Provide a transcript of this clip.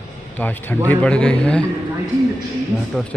तो आज ठंडी बढ़ गई है। मेट्रो।